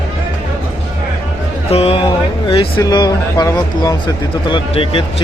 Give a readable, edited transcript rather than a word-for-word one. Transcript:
তো এই ছিল পারাবত লঞ্চের দ্বিতীয় তলার ডেকের।